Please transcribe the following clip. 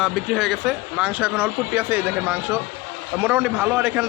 বিক্রি হয়ে গেছে। মাংস এখন অল্প একটু আছে, এই দেখেন মাংস মোটামুটি ভালো। আর এখানে।